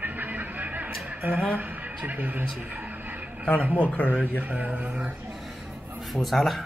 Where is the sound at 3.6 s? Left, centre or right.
Right.